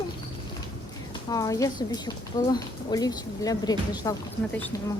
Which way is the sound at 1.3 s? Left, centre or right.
Centre.